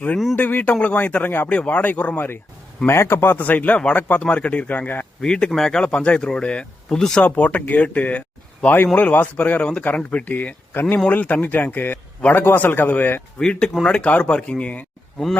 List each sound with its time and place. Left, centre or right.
0.3 s speech: left
2.8 s speech: left
5.2 s speech: centre
7.2 s speech: left
10.8 s speech: left
13.4 s speech: centre